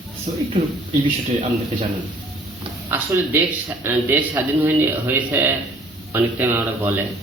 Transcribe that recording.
So একটু এই বিষয়টি আমাদেরকে জানান। আসলে দেশ স্বাধীন হয়েছে অনেক টাইম আমরা বলে।